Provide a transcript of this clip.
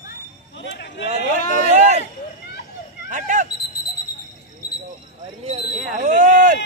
Early.